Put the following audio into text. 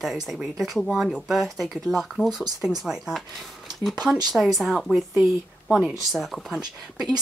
Those. They read little one, your birthday, good luck, and all sorts of things like that. You punch those out with the 1-inch circle punch, but you